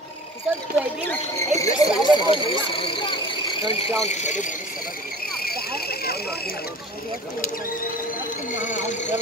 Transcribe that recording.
كل طيبين، عيد سعيد عليكم. كان ساعة وتقلبه لسه بدري. يلا بينا.